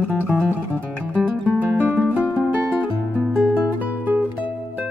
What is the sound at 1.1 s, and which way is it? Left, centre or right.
Music, right.